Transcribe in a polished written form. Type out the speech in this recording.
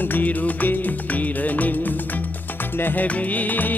හිරුගේ කිරණින් නැහැවී.